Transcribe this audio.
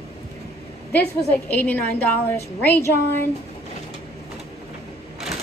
This was like $89 from RageOn.